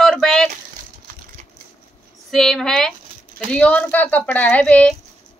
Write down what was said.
और back same है, rayon का कपड़ा है बे।